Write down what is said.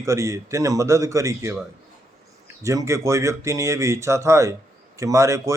કરીએ તેને મદદ કરી કહેવાય. જેમ કે કોઈ વ્યક્તિની એવી ઈચ્છા થાય કે મારે કોઈ